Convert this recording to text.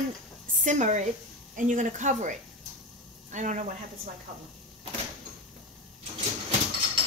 Simmer it, and you're going to cover it. I don't know what happens to my cover.